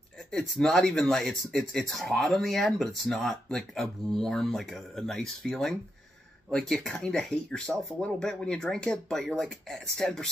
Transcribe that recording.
It's not even like it's hot on the end, but it's not like a warm, like a nice feeling. Like you kind of hate yourself a little bit when you drink it, but you're like, it's 10%.